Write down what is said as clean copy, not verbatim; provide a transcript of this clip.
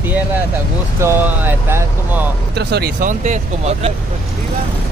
Tierras a gusto, estás como otros horizontes, como otra perspectiva.